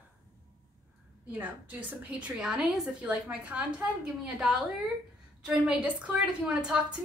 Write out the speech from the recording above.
You know, do some Patreones if you like my content, give me $1. Join my Discord if you want to talk to